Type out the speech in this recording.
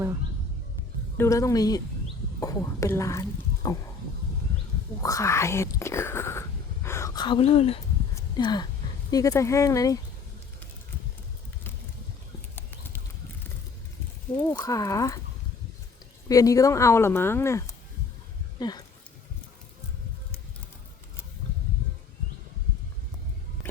ดูแล้วตรงนี้ โอ้โห เป็นล้าน โอ้โหขาเห็ด ขาเบลอเลย เนี่ยค่ะนี่ก็จะแห้งแล้วนี่ โอ้ขาเวียนนี้ก็ต้องเอาเหรอมั้งเนี่ย เนี่ย